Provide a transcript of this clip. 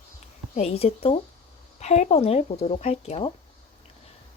네, 이제 또 8번을 보도록 할게요.